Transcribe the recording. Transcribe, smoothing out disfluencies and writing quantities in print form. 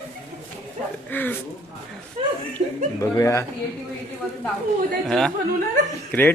बघूया. क्रिएट.